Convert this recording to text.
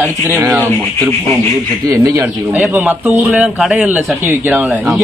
அடிச்சுக்கிறே. ஆமா, திருப்புவனம் புதூர் சட்டி என்னைக்கும் அடிச்சுக்கிறோம். இப்ப மத்த ஊர்ல எல்லாம் கடைகள்ல சட்டி விற்கிறாங்களே, இங்க.